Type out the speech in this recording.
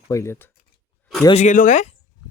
पहिलेत. यश गेलो काय?